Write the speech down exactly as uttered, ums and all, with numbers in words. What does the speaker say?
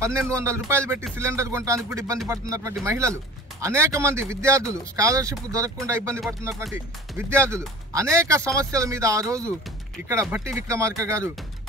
పన్నెండు వందల రూపాయలు పెట్టి సిలిండర్ కొనడానికి కూడా ఇబ్బంది పడుతున్నటువంటి మహిళలు, అనేక మంది విద్యార్థులు, స్కాలర్షిప్ దొరకకుండా ఇబ్బంది పడుతున్నటువంటి విద్యార్థులు, అనేక సమస్యల మీద ఆ రోజు ఇక్కడ భట్టి విక్రమార్క గారు.